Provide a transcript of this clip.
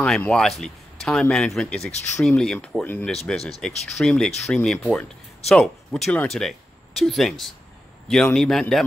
Time wisely. Time management is extremely important in this business. Extremely, extremely important. So, what you learned today? Two things. You don't need that.